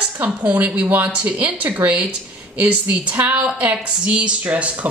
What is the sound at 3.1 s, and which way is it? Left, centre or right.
A woman's voice, right.